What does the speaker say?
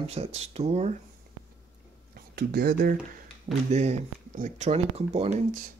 Ramsat store together with the electronic components.